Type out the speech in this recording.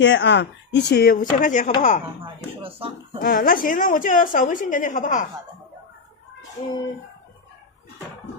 啊，一起5000块钱，好不好？好好，你说了算。嗯，那行，那我就扫微信给你，好不好？好的，好的。嗯。